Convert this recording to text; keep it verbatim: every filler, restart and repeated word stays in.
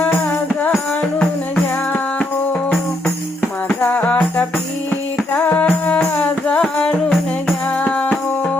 जाणून घ्या हो, माझा आटापिटा जाणून घ्या हो.